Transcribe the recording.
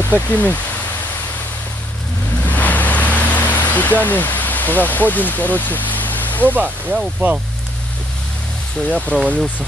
Такими путями проходим, короче. Оба, я упал. Все, я провалился.